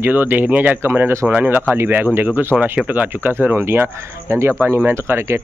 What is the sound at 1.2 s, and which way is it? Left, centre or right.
Speech, right.